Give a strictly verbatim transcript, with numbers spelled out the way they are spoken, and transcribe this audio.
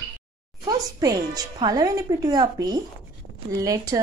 First page, පළවෙනි පිටුවේ අපි letter.